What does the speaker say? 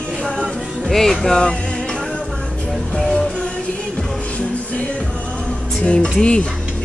There you go. Team D.